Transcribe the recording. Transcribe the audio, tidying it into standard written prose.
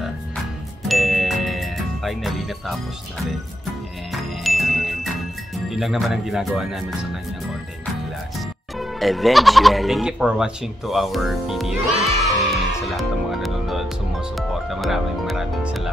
And finally, natapos na rin. And yun lang naman ang ginagawa namin sa kanyang online class. Eventually. Thank you for watching to our videos. And sa lahat ng mga nanonood, sumusuporta, maraming maraming salamat.